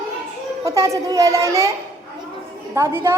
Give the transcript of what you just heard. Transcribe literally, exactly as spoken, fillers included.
কোথায় আছে দুই ওই লাইনে? দাও, দি দাও।